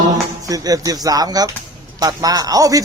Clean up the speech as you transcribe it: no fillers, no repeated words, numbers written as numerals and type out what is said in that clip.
11-13ครับ ตัดมา เอาพี่